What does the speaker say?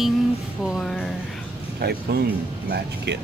For Typhoon match kit.